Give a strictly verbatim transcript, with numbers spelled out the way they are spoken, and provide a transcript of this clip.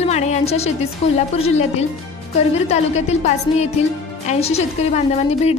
माने यांच्या शेतीस कोल्हापूर जिल्ह्यातील करवीर तालुक्यातील पाचनी येथील ऐंशी शेतकरी बांधवांनी भेट.